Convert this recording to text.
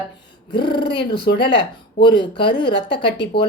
கிர் என்று சுழல ஒரு கரு இரத்த கட்டி போல.